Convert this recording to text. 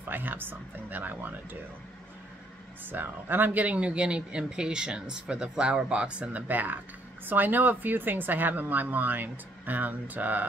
I have something that I want to do. So, and I'm getting New Guinea impatiens for the flower box in the back. So I know a few things I have in my mind, and